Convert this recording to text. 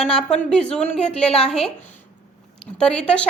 आपण भिजवून घेतलेला आहे. तर इथं.